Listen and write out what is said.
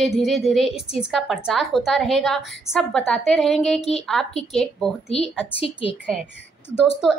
धीरे धीरे इस चीज़ का प्रचार होता रहेगा, सब बताते रहेंगे कि आपकी केक बहुत ही अच्छी केक है। तो दोस्तों।